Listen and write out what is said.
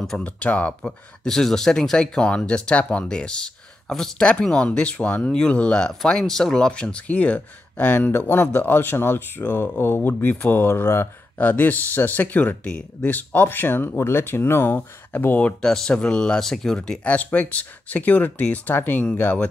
From the top, this is the settings icon. Just tap on this. After tapping on this one, you'll find several options here, and one of the option also would be for this security. This option would let you know about several security aspects. Security starting with